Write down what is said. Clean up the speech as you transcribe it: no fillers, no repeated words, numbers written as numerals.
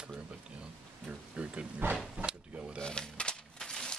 Career, but you're good. You're good to go with that.